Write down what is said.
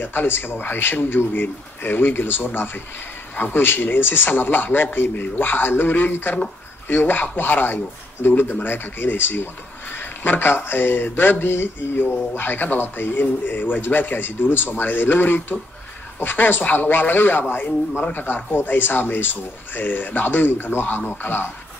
Taliskaba waxay shir u joogeen weygii lasoo dhaafay. Waxaan ku heshiinay in si sanadla ah loo qiimeeyo waxa aan la wareegi karno iyo waxa ku haraayo dowladda Maraykanka inay sii wado. Marka doodii iyo waxay ka dhalatay in waajibaadkaasi dowladda Soomaaliyeed ay la wareegto. Of course, waa laga yaabaa in mararka qaarkood ay saameyso dhacdooyinka noocan oo kale ah.